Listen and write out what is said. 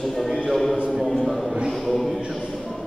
Opowiedział długą taką przypowieść.